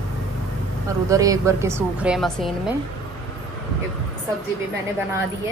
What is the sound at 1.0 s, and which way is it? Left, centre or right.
A woman's voice, centre.